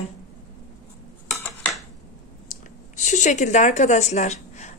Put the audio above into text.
Şu şekilde arkadaşlar.